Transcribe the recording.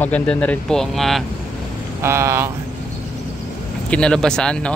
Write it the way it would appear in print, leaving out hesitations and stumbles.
Maganda na rin po ang kinalabasan, no?